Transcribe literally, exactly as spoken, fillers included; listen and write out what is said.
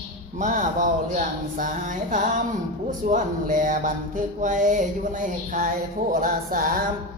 มาเว้าเรื่องสหายธรรมผู้ส่วนแหล่บันทึกไว้อยู่ในค่ายโทรศัพท์